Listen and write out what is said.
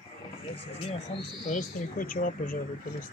Ja se izvinjavam, samo recite mi koje ćevape želite liste.